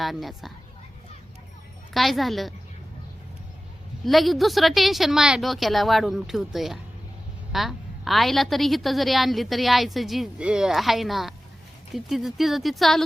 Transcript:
आणण्याचा. काय झालं? लगेच दुसरं टेन्शन माझ्या डोक्याला वाढून ठेवतं या. हा, आईला तरी हिथं जरी आणली तरी आईचं जी आहे ना ती तिचं तिचं ती चालू.